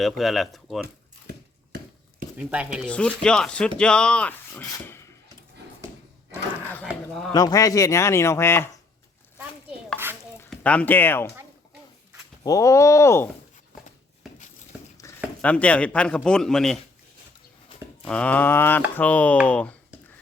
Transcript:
ลือเพื่อแล้วทุกคน มันไปให้เร็ว สุดยอด สุดยอด น้องแพรเช็ดหยังอันนี้น้องแพร ตำแจ่ว ตำแจ่ว โอ้ ตำแจ่วเห็ดพันข้าวปุ้นมื้อนี้ อ๋อโธ่